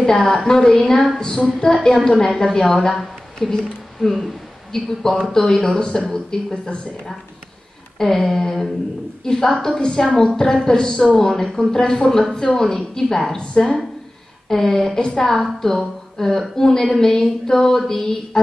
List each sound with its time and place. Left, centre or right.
0.0 s a woman's voice: centre
8.3 s a woman's voice: centre